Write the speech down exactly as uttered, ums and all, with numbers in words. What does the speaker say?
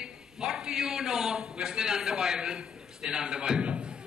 What do you know? We're still on the Bible. Still on the Bible.